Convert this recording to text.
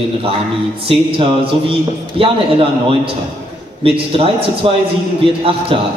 Rami 10. sowie Bjarne Eller 9. Mit 3:2 Siegen wird Achter.